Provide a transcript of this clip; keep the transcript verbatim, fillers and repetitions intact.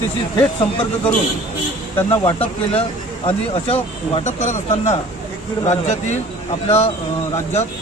थेट संपर्क करून त्यांना वाटप केलं आणि अशा वाटप करत असताना राज्यातील आपल्या अ, राज्यात.